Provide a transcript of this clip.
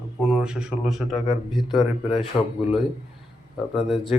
1500-1600 টাকার ভিতরে প্রায় সবগুলোই। আপনাদের যে